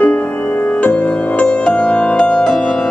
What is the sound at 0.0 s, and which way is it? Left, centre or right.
Music, left.